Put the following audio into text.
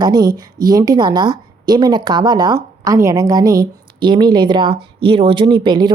కానీ ఏంటి నాన్న, ఏమైనా కావాలా అని అనగానే, ఏమీ లేదురా, ఈరోజు నీ పెళ్లి.